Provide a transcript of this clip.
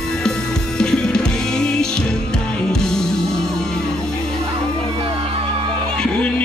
คืนนี้ฉันได้อยู่ คืน